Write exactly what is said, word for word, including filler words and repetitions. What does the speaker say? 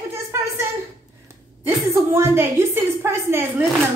With this person, this is the one that you see this person that's living a